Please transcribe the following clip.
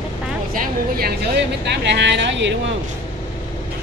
Mét 8. Hồi sáng mua cái vàng sưởi mét 8 lại 2 đó gì đúng không?